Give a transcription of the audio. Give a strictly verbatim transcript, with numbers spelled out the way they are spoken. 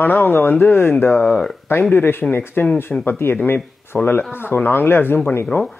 ஆனால் அவங்க வந்து இந்த time duration extension பற்றி எதுவுமே சொல்லலை. ஸோ நாங்களே அசியூம் பண்ணிக்கிறோம்.